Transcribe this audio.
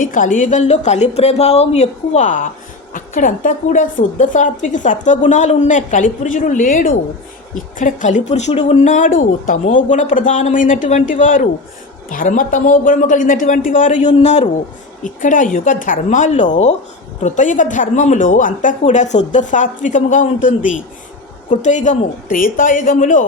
కలియుగంలో కలి ప్రభావం ఎక్కువ. అక్కడంతా కూడా శుద్ధ సాత్విక సత్వగుణాలు ఉన్నాయి. కలిపురుషుడు లేడు. ఇక్కడ కలిపురుషుడు ఉన్నాడు. తమోగుణ ప్రధానమైనటువంటి వారు, పరమ తమోగుణము కలిగినటువంటి వారు ఉన్నారు. ఇక్కడ యుగ ధర్మాల్లో కృతయుగ ధర్మములో అంతా కూడా శుద్ధ సాత్వికముగా ఉంటుంది. కృతయుగము, త్రేతాయుగములో.